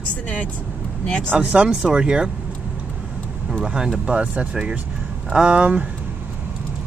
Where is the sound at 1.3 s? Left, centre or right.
Right.